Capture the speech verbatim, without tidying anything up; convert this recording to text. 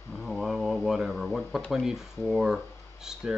Oh, well, whatever. What, what do I need for stairs?